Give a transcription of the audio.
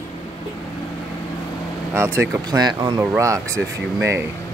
I'll take a plant on the rocks if you may.